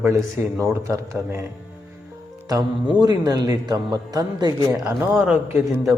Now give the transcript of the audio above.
ಬಳಸಿ ನೋಡ್ತಾ ಇರ್ತಾನೆ. ತಮ್ಮೂರಿನಲ್ಲಿ ತಮ್ಮ ತಂದೆಗೆ ಅನಾರೋಗ್ಯದಿಂದ.